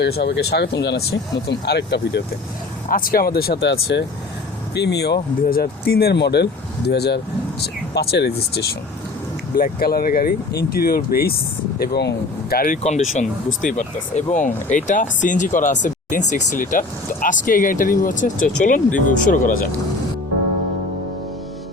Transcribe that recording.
সবাইকে স্বাগতম জানাচ্ছি নতুন আরেকটা ভিডিওতে। আজকে আমাদের সাথে আছে প্রিমিও, 2003-এর মডেল, 2005-এর রেজিস্ট্রেশন, ব্ল্যাক কালারের গাড়ি, ইন্টেরিয়র বেস এবং গাড়ির কন্ডিশন বুঝতেই পারতেছে এবং এটা সিএনজি করা আছে 60 লিটার। তো আজকে এই গাড়িটা রিভিউ হচ্ছে, তো চলুন রিভিউ শুরু করা যাক।